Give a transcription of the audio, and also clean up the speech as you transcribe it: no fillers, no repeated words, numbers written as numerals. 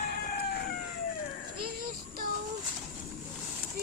This is the.